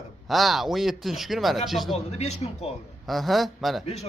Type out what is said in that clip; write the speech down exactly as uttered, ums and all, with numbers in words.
Ha, o'n yettinchi kuni mana. Hafta qoldi, besh kun qoldi. Aha, mana. besh.